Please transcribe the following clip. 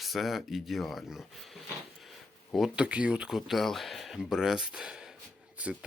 Все ідеально. От такий от котел Брест.